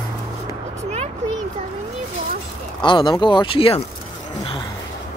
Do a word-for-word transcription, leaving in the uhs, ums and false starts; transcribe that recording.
It's not clean, so we need to wash it. ആ, നമുക്ക് wash ചെയ്യാം.